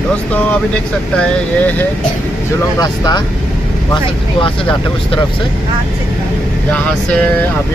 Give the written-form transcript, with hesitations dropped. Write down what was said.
दोस्तों अभी देख सकता है ये है जुलोंग रास्ता, वहाँ से जाते हैं उस तरफ से। यहाँ से अभी।